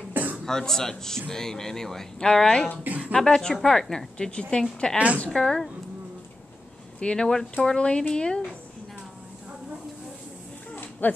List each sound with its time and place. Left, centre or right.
0.1 s throat clearing: right
0.5 s a woman's voice: centre
4.9 s a woman's voice: right
5.3 s speech: centre
7.0 s speech: centre
10.8 s a sound: left